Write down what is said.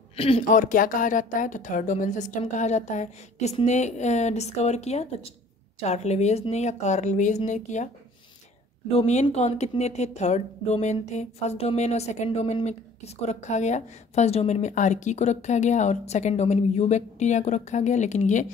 और क्या कहा जाता है? तो third domain system कहा जाता है। किसने डिस्कवर किया? तो चार्लवेज ने या कार्लवेज ने किया। डोमेन कौन कितने थे? थर्ड डोमेन थे। फर्स्ट डोमेन और सेकंड डोमेन में किसको रखा गया? फर्स्ट डोमेन में आर्की को रखा गया और सेकंड डोमेन में you bacteria को रखा गया, लेकिन ये।